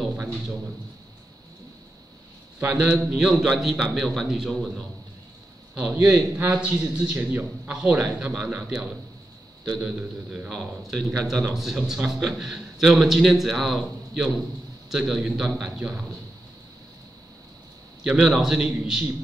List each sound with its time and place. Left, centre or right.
2.7 s a man's voice: centre
6.1 s a man's voice: right
8.0 s a man's voice: centre
18.0 s a man's voice: centre